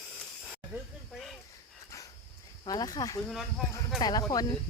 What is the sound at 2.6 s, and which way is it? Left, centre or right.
Speech, left.